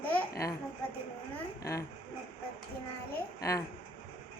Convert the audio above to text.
33, 34.